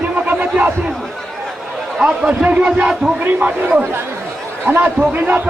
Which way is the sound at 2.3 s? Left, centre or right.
Right.